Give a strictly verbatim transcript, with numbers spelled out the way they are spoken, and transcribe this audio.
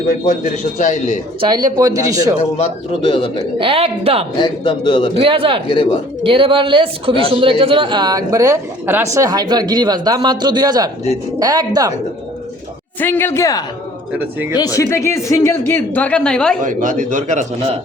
ভাই পঁয়ত্রিশশো চাইলে। চাইলে পঁয়ত্রিশশো। মাত্র দুই হাজার টাকা। একদম। একদম দুই হাজার। দুই হাজার। গেরেবার। গেরেবার লেস, খুবই সুন্দর একটা জোড়া, আহ, একবারে রাজশাহী হাইফ্লার গিরিবাজ, দাম মাত্র দুই হাজার। জি জি। একদম। Single gear. এটা সিঙ্গেল। এই শীতে কি সিঙ্গেল কি দরকার নাই ভাই? ভাই, মাদি দরকার আছে না।